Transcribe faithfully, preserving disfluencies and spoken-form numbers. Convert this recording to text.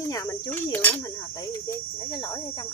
Nhà mình chuối nhiều lắm mình hò tị đi để cái lõi ở trong.